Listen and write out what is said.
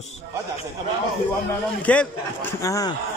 Ke, aha.